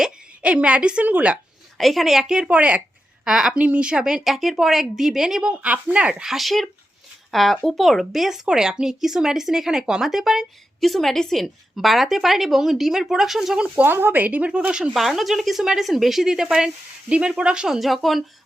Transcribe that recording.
এই মেডিসিনগুলা এখানে একের পর এক আপনি মিশাবেন, একের পর এক দিবেন এবং আপনার হাঁসের উপর বেস করে আপনি কিছু মেডিসিন এখানে কমাতে পারেন, কিছু মেডিসিন বাড়াতে পারেন এবং ডিমের প্রোডাকশন যখন কম হবে, ডিমের প্রোডাকশন বাড়ানোর জন্য কিছু মেডিসিন বেশি দিতে পারেন। ডিমের প্রোডাকশন যখন